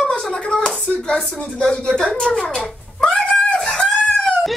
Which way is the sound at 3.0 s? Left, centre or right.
Centre.